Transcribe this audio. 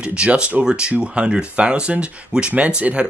Just over 200,000, which meant it had